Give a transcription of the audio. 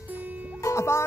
I